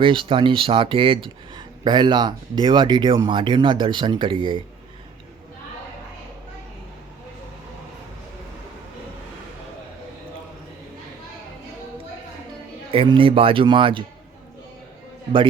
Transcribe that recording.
પ્રવેશતાની સાથે જ પહેલાં દેવાધિદેવ મહાદેવના દર્શન કરીએ. એમની બાજુમાં જ બડી.